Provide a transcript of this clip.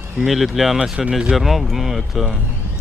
Мелит ли она сегодня зерно, ну это.